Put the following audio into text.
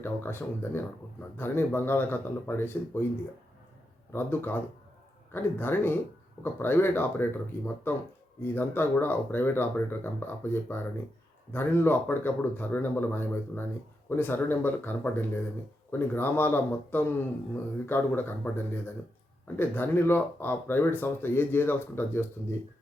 అవకాశం ఉందని నేను అనుకుంటున్నాను. ధరణి బంగాళాఖాతంలో పడేసేది పోయింది, రద్దు కాదు. కానీ ధరణి ఒక ప్రైవేట్ ఆపరేటర్కి మొత్తం ఇదంతా కూడా ఒక ప్రైవేట్ ఆపరేటర్కి అప్పచెప్పారని, ధరణిలో అప్పటికప్పుడు సర్వే నెంబర్లు మాయమవుతున్నాయని, కొన్ని సర్వే నెంబర్లు కనపడడం లేదని, కొన్ని గ్రామాల మొత్తం రికార్డు కూడా కనపడడం లేదని, అంటే ధరణిలో ఆ ప్రైవేట్ సంస్థ ఏది చేయదలుచుకుంటే అది చేస్తుంది.